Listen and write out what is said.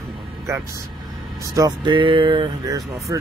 Got stuff there. There's my